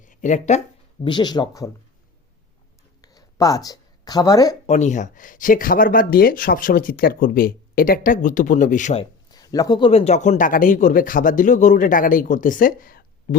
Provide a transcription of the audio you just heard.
এটা একটা বিশেষ লক্ষণ। 5, খাবারে অনীহা। সে খাবার বাদ দিয়ে সবসময় চিৎকার করবে, এটা একটা গুরুত্বপূর্ণ বিষয়। লক্ষ্য করবেন যখন ডাকাডাকি করবে, খাবার দিলেও গরুটা ডাকাডাকি করতেছে।